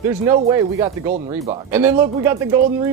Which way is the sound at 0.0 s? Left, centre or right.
Centre.